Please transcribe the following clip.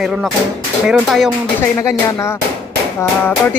Mayroon tayong design na ganyan na 30.